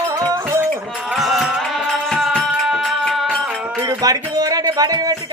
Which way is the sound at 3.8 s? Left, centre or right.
Right.